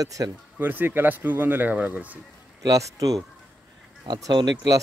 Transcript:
করছি ক্লাস 2 পর্যন্ত লেখাপড়া করছি। ক্লাস 2। আচ্ছা, উনি ক্লাস।